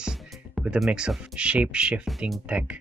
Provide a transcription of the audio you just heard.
With a mix of shape-shifting tech.